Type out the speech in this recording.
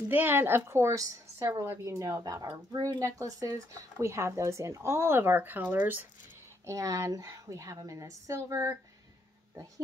Then, of course, several of you know about our Roo necklaces. We have those in all of our colors, and we have them in the silver, the